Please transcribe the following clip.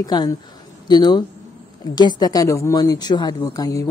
Can, you know, get that kind of money through hard work, and you